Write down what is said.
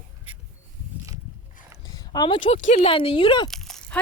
Ama çok kirlendin, yürü.